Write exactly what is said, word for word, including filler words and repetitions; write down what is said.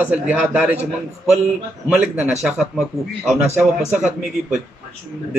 اصل جهاد دا دی چې موږ خپل ملک نه نشه ختمه کړو، او نشه به په څه ختمېږي؟ په.